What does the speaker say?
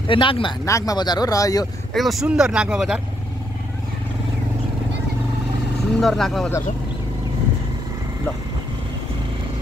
ए नागमा बजार हो। र यो एकदम सुन्दर नागमा बजार, सुन्दर नागमा बजार छ। ल।